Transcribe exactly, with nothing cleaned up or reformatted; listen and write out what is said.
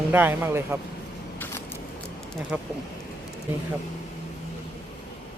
ได้มากเลยครับ นะครับผม นี่ครับ